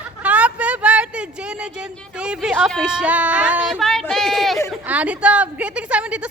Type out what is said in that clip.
Happy birthday, Jenny Jen TV Official. Happy birthday! Ah, dito, greetings sa amin dito.